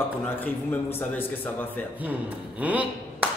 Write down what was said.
Conakry, vous-même vous savez ce que ça va faire.